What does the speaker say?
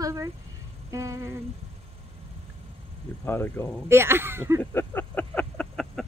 Clover and your pot of gold. Yeah.